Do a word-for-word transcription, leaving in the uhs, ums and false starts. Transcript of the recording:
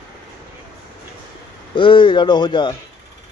એ દાડો હોજા.